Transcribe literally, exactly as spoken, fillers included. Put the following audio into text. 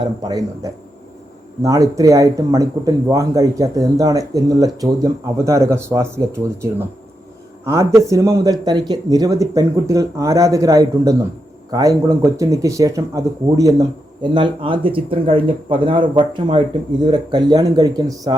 പറയുന്നുണ്ട്. നാളിത്രയായിട്ടും മണിക്കുട്ടൻ വിവാഹം കഴിക്കാത്തത് എന്താണ് എന്നുള്ള ചോദ്യം അവതാരക സ്വാസിക ചോദിച്ചിരുന്നു. ആദ്യ സിനിമ മുതൽ തനിക്ക് നിരവധി പെൺകുട്ടികൾ ആരാധകരായിട്ടുണ്ടെന്നും കായംകുളം കൊച്ചുണ്ണിക്ക് ശേഷം അത് കൂടിയെന്നും എന്നാൽ ആദ്യ ചിത്രം കഴിഞ്ഞ് പതിനാറ് വർഷമായിട്ടും ഇതുവരെ കല്യാണം കഴിക്കാൻ.